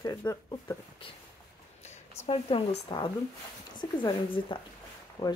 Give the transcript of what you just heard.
Esquerda, o tanque. Espero que tenham gostado. Se quiserem visitar o